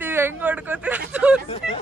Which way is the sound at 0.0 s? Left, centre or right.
Centre.